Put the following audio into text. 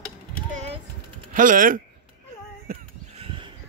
Cheers. Hello. Hello.